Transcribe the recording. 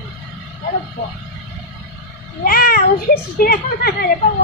那个婆。呀，我去洗了，要把我。